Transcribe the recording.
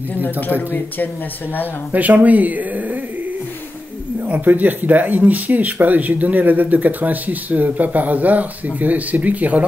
De notre Jean-Louis Etienne national. Hein. Mais Jean-Louis, on peut dire qu'il a initié, j'ai donné la date de 86 pas par hasard, c'est que c'est lui qui relance.